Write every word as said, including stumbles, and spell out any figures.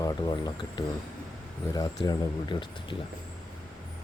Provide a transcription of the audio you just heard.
ഒരുപാട് വെള്ളക്കെട്ടുകൾ. ഇത് രാത്രിയാണ്, വീഡിയോ എടുത്തിട്ടില്ല.